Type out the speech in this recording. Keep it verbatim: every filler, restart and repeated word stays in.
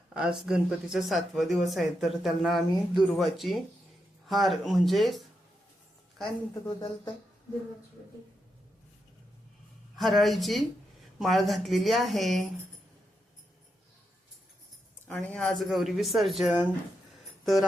आज गणपतीचा सातवा दिवस आहे, तर त्यांना आम्ही दुर्वाची हार, म्हणजे काय म्हणतात हो त्याला ते? हराळीची माळ घातलेली आहे. आणि आज गौरी विसर्जन तर.